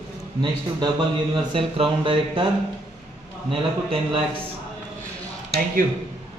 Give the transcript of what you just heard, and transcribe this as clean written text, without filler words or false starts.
Next double universal crown director, నెలకు 10 lakhs. Thank you.